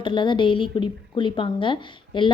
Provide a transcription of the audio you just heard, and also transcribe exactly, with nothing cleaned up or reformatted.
வாட்டரில் தான் டெய்லி குடி குளிப்பாங்க. எல்லா.